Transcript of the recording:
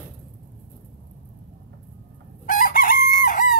(no speech)